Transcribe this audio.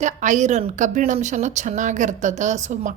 Iron ಕಬ್ಬಿಣಾಂಶನ ಚೆನ್ನಾಗಿರ್ತದ. So.